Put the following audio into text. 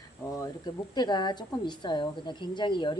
이렇게 목대가 조금 있어요. 근데 굉장히 열이.